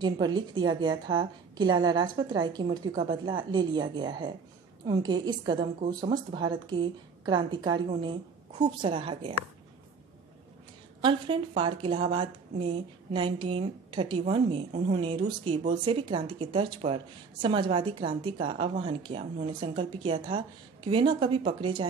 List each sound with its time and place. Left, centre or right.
0.0 s a woman's voice: centre
11.0 s a woman's voice: right